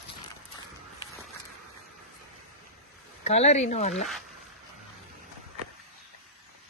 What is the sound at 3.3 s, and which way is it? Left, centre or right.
Speech, centre.